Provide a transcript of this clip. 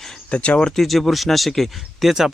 त्याच्यावरती जे बुरशीनाशक आहे तेच.